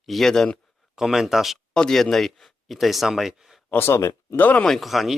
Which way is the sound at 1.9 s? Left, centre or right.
Centre.